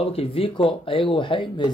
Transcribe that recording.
Vico ayaga waxay.